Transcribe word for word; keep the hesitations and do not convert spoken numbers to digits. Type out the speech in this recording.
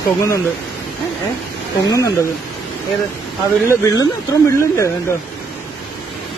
പൊങ്ങുന്നുണ്ട്, പൊങ്ങുന്നുണ്ടത്. ഏത്? ആ വിള്ള് വിള്ളുന്ന അത്രയും വിള്ളില്ലേ? കണ്ടോ?